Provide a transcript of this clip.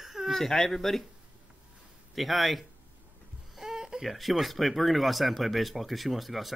You say hi, everybody? Say hi. Yeah, she wants to play. We're going to go outside and play baseball because she wants to go outside.